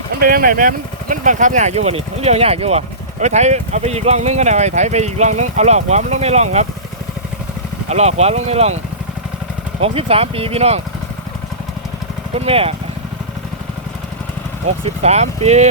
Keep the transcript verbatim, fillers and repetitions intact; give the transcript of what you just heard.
มันเป็นยังไงแม่มันมันบังคับยากอยู่วะนี่มันเลี้ยวยากอยู่วะเอาไปไถเอาไปอีกร่องนึงก็ได้ไปไถไปอีกร่องนึงเอาล้อขวามันลงในร่องครับ เอาล้อขวาลงในร่อง หกสิบสามปีพี่น้อง คุณแม่ หกสิบสามปี